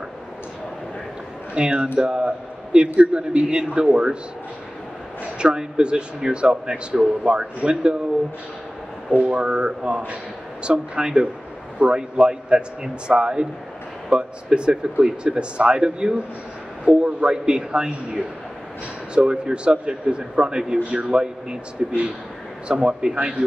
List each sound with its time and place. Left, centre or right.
1.5 s a man's voice: right
5.4 s a man's voice: right
9.1 s a man's voice: right